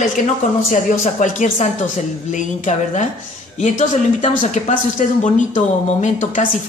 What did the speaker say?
El que no conoce a Dios, a cualquier santo se le hinca, ¿verdad? Y entonces lo invitamos a que pase usted un bonito momento casi.